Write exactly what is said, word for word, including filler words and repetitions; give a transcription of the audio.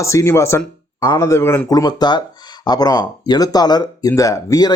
சீனிவாசன், ஆனந்த விகடன் குழுமத்தார், அப்புறம் எழுத்தாளர் இந்த வீர.